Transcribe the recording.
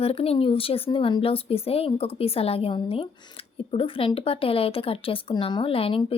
వరకు నేను యూజ్ చేసింది వన్ బ్లౌజ్ పీసే, ఇంకొక పీస్ అలాగే ఉంది. ఇప్పుడు ఫ్రంట్ పార్ట్ ఎలా అయితే కట్ చేసుకున్నామో లైనింగ్.